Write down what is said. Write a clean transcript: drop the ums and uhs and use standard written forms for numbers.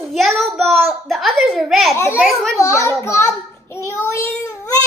Yellow ball. The others are red, but there's one yellow ball.